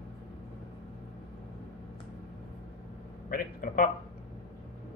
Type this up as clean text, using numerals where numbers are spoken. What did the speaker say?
Ready? It's gonna pop.